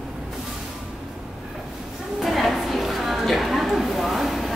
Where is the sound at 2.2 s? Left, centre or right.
Centre.